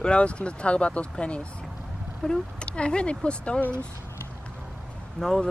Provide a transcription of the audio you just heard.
When I was going to talk about those pennies. What do? I heard they put stones. No, the